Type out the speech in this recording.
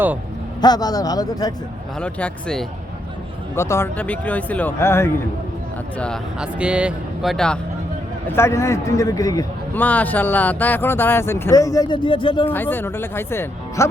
হ্যাঁ, বাজার ভালো তো ঠেকছে। ভালো ঠেকছে। গত হাটটা বিক্রি হয়েছিল? হ্যাঁ, হয়ে গেল। আচ্ছা, আজকে কয়টা? চারটে নেই, তিনটে বিক্রি গেছে। মাশাআল্লাহ, তা এখনো দাঁড়ায় আছেন কেন? এই যে এইটা দিয়েছে। খাইছেন হোটেলে খাইছেন?